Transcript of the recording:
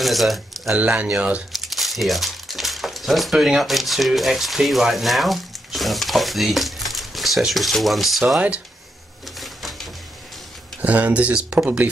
There's a lanyard here. So that's booting up into XP right now. Just going to pop the accessories to one side. And this is probably